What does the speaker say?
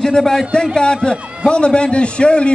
Zitten bij Ten Kaarten van de Bent en Shirley.